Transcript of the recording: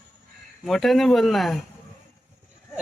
मोठ्याने बोल ना.